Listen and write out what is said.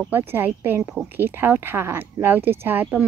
ก็ใช้เป็นผงขี้เถ้าถ่าน เราจะใช้ประ